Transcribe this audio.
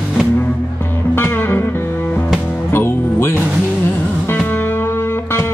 Oh, well.